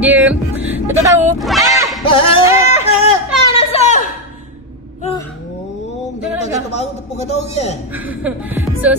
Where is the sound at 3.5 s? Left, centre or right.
Centre.